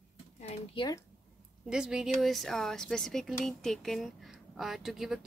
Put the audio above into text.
And here, this video is specifically taken to give a